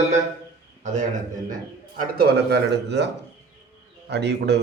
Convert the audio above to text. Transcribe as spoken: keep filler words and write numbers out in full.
അല്ലേ? അതേ കണക്ക് തന്നെ അടുത്ത വലക്കാലെടുക്കുക, അടിയിൽ കൂടെ.